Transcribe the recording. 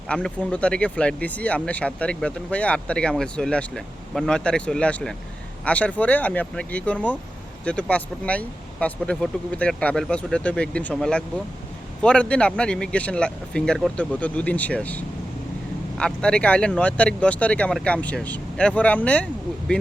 আপনি 15 তারিখে ফ্লাইট দিছি, আপনি 7 তারিখ বেতন পাইয়া 8 তারিখে আমার কাছে চলে আসলেন বা 9 তারিখ চলে আসলেন। আসার পরে আমি আপনাকে কী করবো, যেহেতু পাসপোর্ট নাই, পাসপোর্টের ফটোকপি থেকে ট্রাভেল পাসপোর্ট যেতে হবে, একদিন সময় লাগবো। পরের দিন আপনার ইমিগ্রেশন ফিঙ্গার করতে হবে, তো দুদিন শেষ। 8 তারিখ আইলেন, 9 তারিখ 10 তারিখ আমার কাম শেষ। এরপর আপনি।